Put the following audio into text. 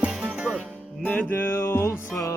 Ne de olsa.